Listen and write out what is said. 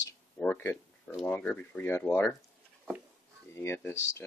Work it for longer before you add water. You get this.